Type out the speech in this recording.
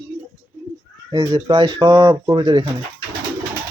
এই যে প্রায় সব কবুতর এখানে।